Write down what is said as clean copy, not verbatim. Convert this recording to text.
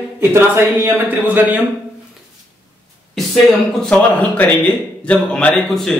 इतना सा ही नियम है त्रिभुज का नियम। इससे हम कुछ सवाल हल करेंगे जब हमारे कुछ।